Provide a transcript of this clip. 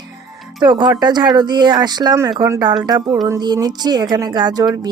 তো ঘরটা ঝাড়ু দিয়ে আসলাম, এখন ডালটা ফোড়ন দিয়ে নিচ্ছি। এখানে গাজর,